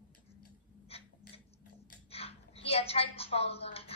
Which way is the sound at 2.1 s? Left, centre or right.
Left.